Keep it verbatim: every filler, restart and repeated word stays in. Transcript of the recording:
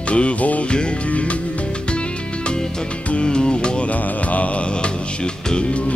To forget you and do what I should do.